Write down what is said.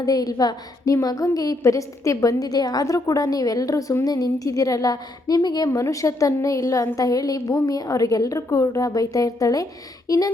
ಇಲ್ವಾ? ನಿಮ್ಮ ಮಗಂಗೆ ಈ ಪರಿಸ್ಥಿತಿ ಬಂದಿದೆ, ಆದರೂ ಕೂಡ ನೀವೆಲ್ಲರೂ ಸುಮ್ಮನೆ ನಿಂತಿದ್ದೀರಲ್ಲ, ನಿಮಗೆ ಮನುಷ್ಯತನ ಇಲ್ಲ ಅಂತ ಹೇಳಿ ಭೂಮಿ ಅವರಿಗೆಲ್ಲರೂ ಕೂಡ ಬೈತಾ ಇರ್ತಾಳೆ. ಇನ್ನೊಂದು.